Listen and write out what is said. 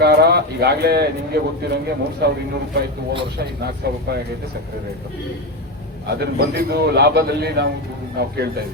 ಸರ್ಕಾರ ಈಗಾಗಲೇ ನಿಮ್ಗೆ ಗೊತ್ತಿರೋಂಗೆ 3200 ರೂಪಾಯಿ ಇತ್ತು ಹೋದ ವರ್ಷ, ಈಗ 4000 ರೂಪಾಯಿ ಆಗೈತೆ ಸಕ್ಕರೆ ರೇಟ್. ಅದನ್ನ ಬಂದಿದ್ದು ಲಾಭದಲ್ಲಿ ನಾವು ಕೇಳ್ತಾ ಇದ್ದೀವಿ.